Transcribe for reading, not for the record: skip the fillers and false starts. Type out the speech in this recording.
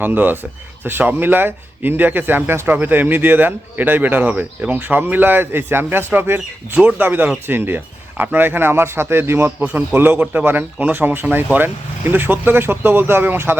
সন্দেহ আছে। তো সব মিলায় ইন্ডিয়াকে চ্যাম্পিয়ন্স ট্রফিতে এমনি দিয়ে দেন, এটাই বেটার হবে। এবং সব মিলায় এই চ্যাম্পিয়ন্স ট্রফির জোর দাবিদার হচ্ছে ইন্ডিয়া। আপনারা এখানে আমার সাথে দ্বিমত পোষণ করলেও করতে পারেন, কোনো সমস্যা নাই, করেন, কিন্তু সত্যকে সত্য বলতে হবে এবং সাদা।